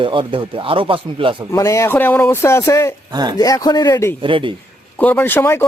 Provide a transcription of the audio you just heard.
ওর দেহতে আরো 5 মণ প্লাস হবে। মানে এখন এমন অবস্থা আছে যে এখনই রেডি। রেডি। কোরবানির সময়।